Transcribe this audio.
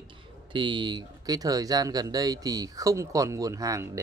Thì cái thời gian gần đây thì không còn nguồn hàng để.